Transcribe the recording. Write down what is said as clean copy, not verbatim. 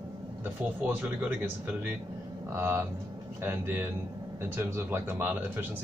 The 4/4 is really good against Affinity, and then in terms of like the mana efficiency